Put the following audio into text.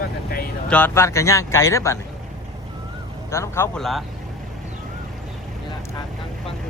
ไกลแล้ว จอดวัดกันย่างไกลได้อบัดนี้ จอดน้ำเขาพุ่นละ นี่ละทางฟัง